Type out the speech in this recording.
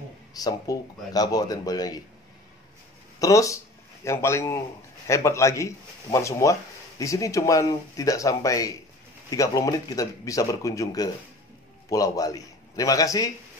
Sempu, Kabupaten Banyuwangi. Terus yang paling hebat lagi, teman semua, di sini cuman tidak sampai 30 menit kita bisa berkunjung ke Pulau Bali. Terima kasih.